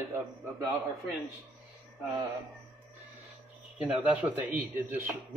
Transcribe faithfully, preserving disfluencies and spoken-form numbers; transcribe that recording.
About our friends, uh, you know, that's what they eat. It's just.